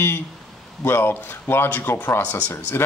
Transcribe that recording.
well, logical processors. It